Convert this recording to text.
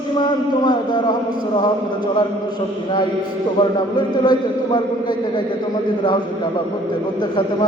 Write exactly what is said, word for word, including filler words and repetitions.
সর্বশক্তিমান, তোমার দ্বারা রহমত রহমত চলার কোনো শক্তি নাই। তোমার নাম লইতে লইতে, তোমার গুণ গাইতে গাইতে, তোমার দিদের হাউজে কাবা করতে করতে খাতেমা।